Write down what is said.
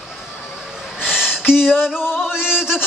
Que a noite.